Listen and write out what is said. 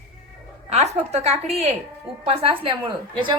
आज फक्त काकडी आहे उपवास असल्यामुळं. याच्या.